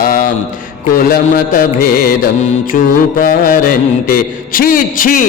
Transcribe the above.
కులమత భేదం చూపారంటే ఛీ ఛీ.